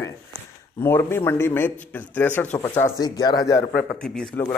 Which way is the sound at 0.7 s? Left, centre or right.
Centre.